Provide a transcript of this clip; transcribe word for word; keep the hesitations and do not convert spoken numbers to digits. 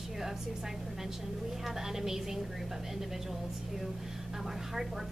Issue of suicide prevention, we have an amazing group of individuals who um, are hard.